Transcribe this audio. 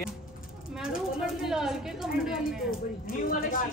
मैं तो ऊपर बिलाल के कमरे में। न्यू वाले।